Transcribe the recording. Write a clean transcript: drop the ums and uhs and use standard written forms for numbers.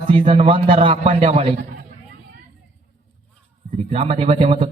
Season 1ರ ಪಂದ್ಯಾವಳಿ. ಶ್ರೀ ಗ್ರಾಮ ದೇವತೆ ಮತ್ತು.